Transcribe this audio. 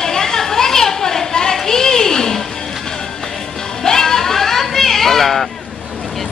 Gana premios por estar aquí. Venga, así es. Hola.